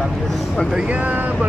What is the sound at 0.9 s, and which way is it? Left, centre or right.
Speech, right.